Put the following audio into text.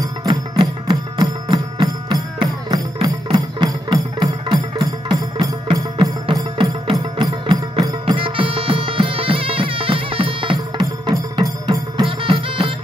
(no speech)